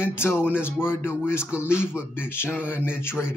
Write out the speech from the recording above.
And that's word to Wiz Khalifa, Big Sean, that Trey.